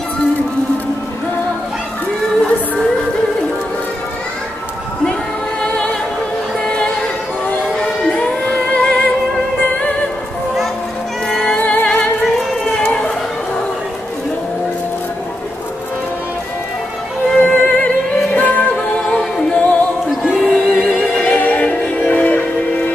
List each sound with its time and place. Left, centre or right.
6.7 s music: centre
8.1 s music: left
11.2 s music: centre
11.5 s music: left
12.2 s music: centre
17.4 s music: left
19.5 s music: left
20.3 s music: centre
21.0 s music: left